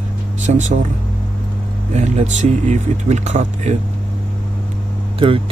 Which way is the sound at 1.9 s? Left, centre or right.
Right.